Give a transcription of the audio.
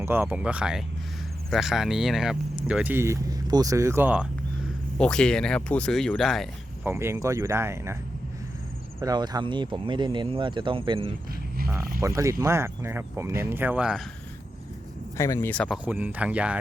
ก็ผมก็ขาย ราคานี้นะครับ โดยที่ผู้ซื้อก็ โอเคนะครับ ผู้ซื้ออยู่ได้ ผมเองก็อยู่ได้นะ เราทำนี่ผมไม่ได้เน้นว่าจะต้องเป็น ผลผลิตมากนะครับ ผมเน้นแค่ว่า ให้มันมีสรรพคุณทางยา